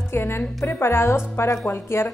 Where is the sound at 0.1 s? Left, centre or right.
Left.